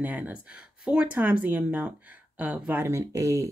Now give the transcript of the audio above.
Bananas, 4 times the amount of vitamin A.